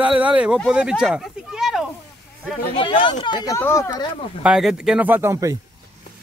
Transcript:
Dale, dale, vos podés, bicha. Que si quiero. Es que todos queremos. Ay, ¿qué nos falta, don Pey?